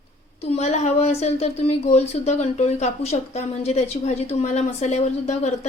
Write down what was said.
तुम्हाला हवं असेल तर तुम्ही गोलसुद्धा कंटोळी कापू शकता, म्हणजे त्याची भाजी तुम्हाला मसाल्यावर सुद्धा करता.